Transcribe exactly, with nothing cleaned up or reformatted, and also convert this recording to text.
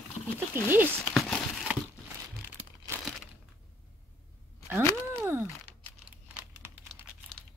¿Esto qué es? Ah.